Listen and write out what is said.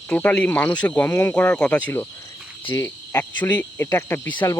Totally মানুষে গমগম করার কথা ছিল যে অ্যাকচুয়ালি এটা একটা বিশাল।